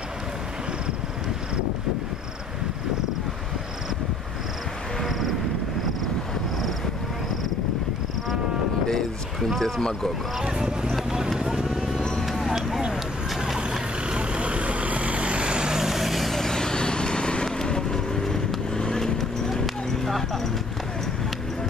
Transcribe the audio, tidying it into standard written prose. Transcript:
And there's Princess Magogo.